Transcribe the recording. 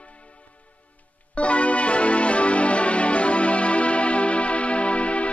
(no speech)